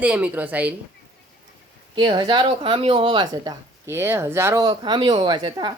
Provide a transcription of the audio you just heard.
દઈએ મિત્રો શાયરી કે હજારો ખામીઓ હોવા છતાં, કે હજારો ખામીઓ હોવા છતાં.